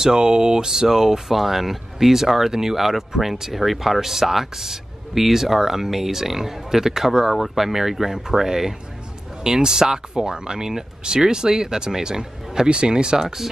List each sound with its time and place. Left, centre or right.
0.0 s speech: right
1.4 s speech: centre
12.6 s speech: right